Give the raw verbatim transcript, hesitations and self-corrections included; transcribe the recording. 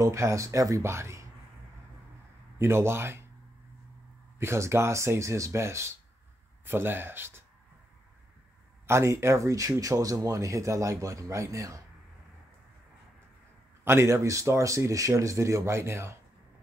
Go past everybody. You know why? Because God saves his best for last. I need every true chosen one to hit that like button right now. I need every star seed to share this video right now.